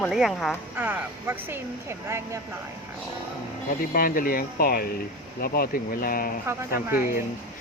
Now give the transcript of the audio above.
หมดหรือยังคะ วัคซีนเข็มแรกเรียบร้อยค่ะ เพราะที่บ้านจะเลี้ยงปล่อย แล้วพอถึงเวลา เขาก็จะ กลางคืน